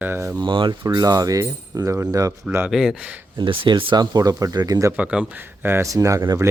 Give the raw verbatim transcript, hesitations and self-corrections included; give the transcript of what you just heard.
Mall ஃபுல்லாகவே இந்த இந்த ஃபுல்லாகவே இந்த சேல்ஸ் தான் போடப்பட்டிருக்கு. இந்த பக்கம் சின்னாகன.